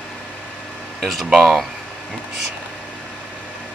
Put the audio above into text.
Is the bomb. Oops.